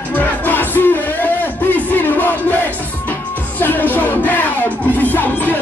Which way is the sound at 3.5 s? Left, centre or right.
Left.